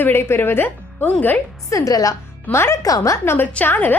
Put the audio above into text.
விடைபெறுவது உங்கள் சிண்ட்ரலா. மறக்காம நம்ம சேனலை